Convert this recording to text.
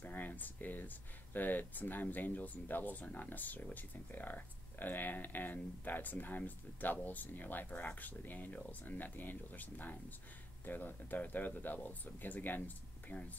Experience is that sometimes angels and devils are not necessarily what you think they are, and that sometimes the devils in your life are actually the angels, and that the angels are sometimes they're the devils. Because again, appearance.